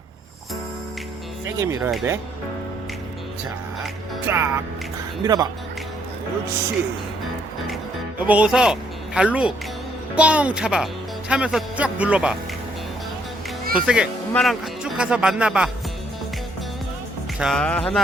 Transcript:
세게 밀어야 돼. 자, 쫙 밀어봐. 옳지. 여보, 거기서 발로 뻥 차봐. 차면서 쫙 눌러봐. 더 세게. 엄마랑 쭉 가서 만나봐. 자, 하나.